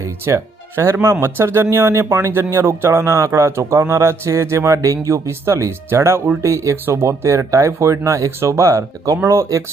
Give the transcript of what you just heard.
છે. શહેરમાં મચ્છરજન્ય અને પાણીજન્ય રોગચાળાના આંકડા ચોંકાવનારા છે, જેમાં ડેન્ગ્યુ 45, ઝાડા ઉલટી 172, ટાઇફોઇડના 112, કમળો.